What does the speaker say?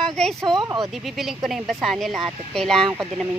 Guys, oh, di bibiling ko na yung basa nila at kailangan ko din naman.